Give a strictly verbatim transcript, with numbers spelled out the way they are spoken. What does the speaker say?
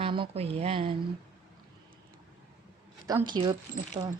Amo ko yan. Ito ang cute. Ito.